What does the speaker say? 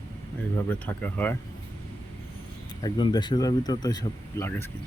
এইভাবে থাকা হয়। একজন দেশে যাবি তো তাই সব লাগেজ কিনতে।